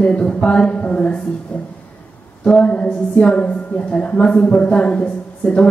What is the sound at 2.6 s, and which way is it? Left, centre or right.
A woman's voice, left.